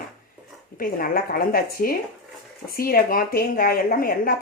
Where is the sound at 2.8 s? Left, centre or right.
Left.